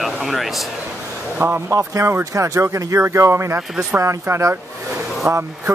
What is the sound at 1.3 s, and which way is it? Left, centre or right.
Speech, right.